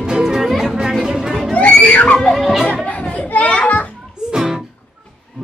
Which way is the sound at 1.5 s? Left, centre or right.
Left.